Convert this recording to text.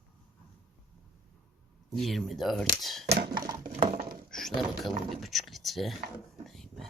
24. Şuna bakalım, 1,5 litre. Değil mi?